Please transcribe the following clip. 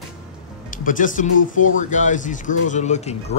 But just to move forward, guys, these girls are looking great.